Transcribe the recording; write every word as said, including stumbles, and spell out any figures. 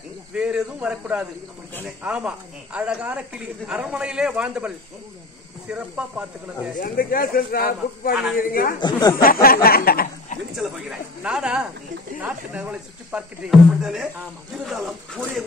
வேற எதுவும் வரக்கூடாது. ஆமா, அழகான கிளி, அரண்மனையிலே வாழ்ந்தவள், சிறப்பா பாத்துக்கணுங்க. எந்த கேஸ் புக் பண்ணிக்கிறீங்க? நானா நாட்டு நகர்களை சுற்றி பார்க்கின்றேன். ஆமா. இருந்தாலும் ஒரே.